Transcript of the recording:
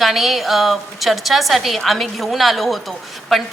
ठिकाणी चर्चासाठी आम्ही घेऊन आलो होतो, पण.